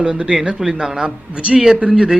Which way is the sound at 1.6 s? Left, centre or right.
Centre.